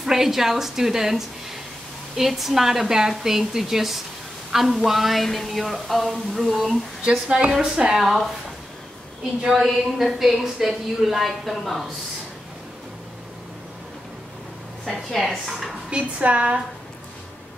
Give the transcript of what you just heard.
Fragile students, it's not a bad thing to just unwind in your own room, just by yourself, enjoying the things that you like the most, such as pizza.